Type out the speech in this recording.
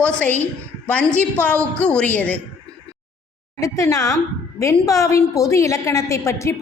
ஓசை வஞ்சிப்பாவுக்கு உரியது. அடுத்து நாம் வெண்பாவின் பொது இலக்கணத்தை பற்றி.